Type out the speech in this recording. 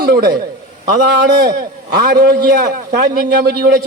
ഇവിടെ. അതാണ് ആരോഗ്യ സ്റ്റാൻഡിംഗ് കമ്മിറ്റിയുടെ.